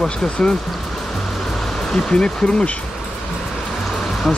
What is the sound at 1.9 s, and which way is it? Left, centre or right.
Speech, centre.